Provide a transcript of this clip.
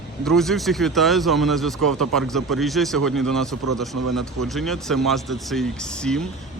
Друзі, всіх вітаю! З вами на зв'язку Автопарк Запоріжжя. Сьогодні до нас у продаж нове надходження. Це Mazda CX-7.